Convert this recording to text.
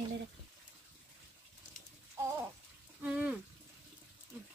Lên đây. Ừ.